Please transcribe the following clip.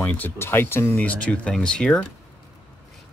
Going to tighten these two things here.